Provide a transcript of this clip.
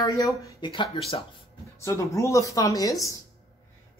You cut yourself. So the rule of thumb is,